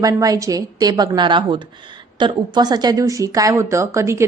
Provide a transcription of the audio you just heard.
बनवायचे ते बघणार आहोत. तर उपवासाच्या दिवशी काय होतं, कधी.